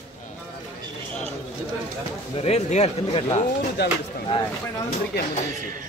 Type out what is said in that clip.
రేలు దిగాలి కిందకి అట్లా. అందరికీ ఎమర్జెన్సీ.